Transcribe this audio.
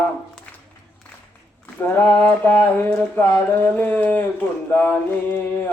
घराबाहेर काढले गुंडाने.